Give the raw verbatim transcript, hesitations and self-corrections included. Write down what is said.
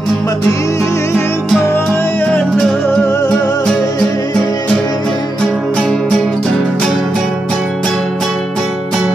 Mà tiếc mãi anh ơi.